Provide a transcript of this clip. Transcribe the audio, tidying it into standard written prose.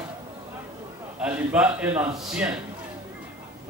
Aliba est l'ancien.